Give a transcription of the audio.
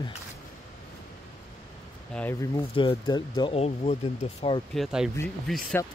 I removed the old wood in the fire pit. I reset.